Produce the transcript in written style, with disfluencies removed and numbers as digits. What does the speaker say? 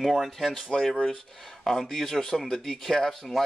More intense flavors. These are some of the decafs and